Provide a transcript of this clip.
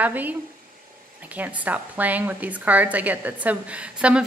I can't stop playing with these cards. I get that some of